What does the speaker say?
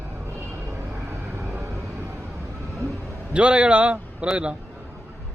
ಜೋರಾಗಿ ಹೇಳ, ಪರವಾಗಿಲ್ಲ.